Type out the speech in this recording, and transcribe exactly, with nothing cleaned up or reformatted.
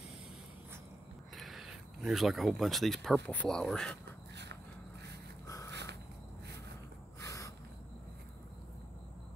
Here's like a whole bunch of these purple flowers.